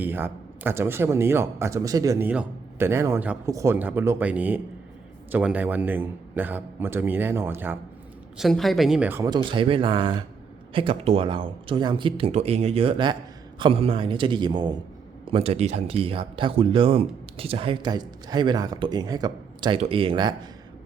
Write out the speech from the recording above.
ครับ อาจจะไม่ใช่วันนี้หรอก อาจจะไม่ใช่เดือนนี้หรอก แต่แน่นอนครับ ทุกคนครับบนโลกใบนี้ จะวันใดวันหนึ่งนะครับ มันจะมีแน่นอนครับ ฉันไพ่ใบนี้หมายความว่าจงใช้เวลาให้กับตัวเราจงพยายามคิดถึงตัวเองเยอะๆและคำทำนายนี้จะดีกี่โมง มันจะดีทันทีครับ ถ้าคุณเริ่มที่จะให้เวลากับตัวเองให้กับใจตัวเองและ